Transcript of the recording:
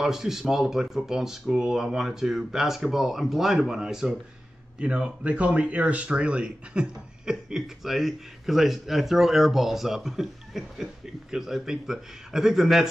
I was too small to play football in school. I wanted to basketball. I'm blind in one eye, so you know they call me Air Strahle because I throw air balls up because I think the net